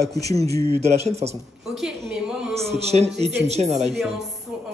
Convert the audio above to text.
La coutume de la chaîne, de toute façon. Ok, mais moi, mon Cette chaîne est une chaîne à l'iPhone.